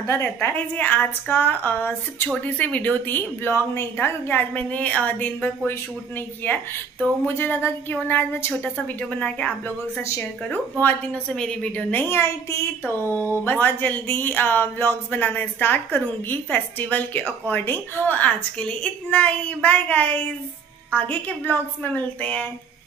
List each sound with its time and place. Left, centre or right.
0.0 s a woman's voice: left
0.7 s speech: left
11.3 s a woman's voice: centre
12.0 s a woman's voice: left